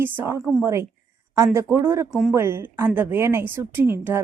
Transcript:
சாகும் வரை அந்த கொடூர கும்பல் அந்த வேனை சுற்றி நின்றார்.